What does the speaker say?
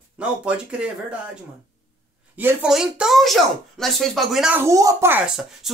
Não, pode crer, é verdade, mano. E ele falou, então, João, nós fez bagulho na rua, parça. Se